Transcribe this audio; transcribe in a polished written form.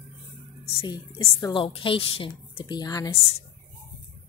See, it's the location, to be honest.